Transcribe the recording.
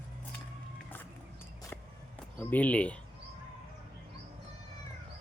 બીલી.